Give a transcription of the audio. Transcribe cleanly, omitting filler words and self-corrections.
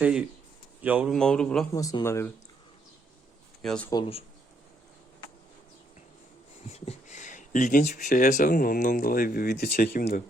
Şey, yavru mavru bırakmasınlar eve. Yazık olur. İlginç bir şey yaşadım da ondan dolayı bir video çekeyim de.